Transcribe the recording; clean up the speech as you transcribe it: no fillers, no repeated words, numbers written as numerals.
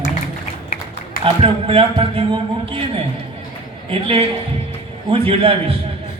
આપણે ઉંબરા પર દીવો મૂકીએ ને એટલે હું ઝીલાવીશ.